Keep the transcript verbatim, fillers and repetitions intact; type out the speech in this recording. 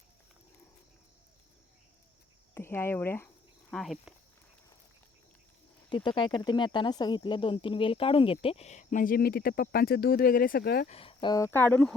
तर ह्या एवढ्या आहेत. तिथं काय करते मी आता ना, सगळीतल्या दोन तीन वेल काढून घेते. म्हणजे मी तिथं पप्पांचं दूध वगैरे सगळं काढून.